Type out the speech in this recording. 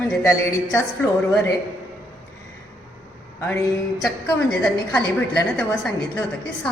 म्हणजे त्या लेडीजच्याच फ्लोअरवर आहे. आणि चक्क म्हणजे त्यांनी खाली भेटलं ना तेव्हा सांगितलं होतं की.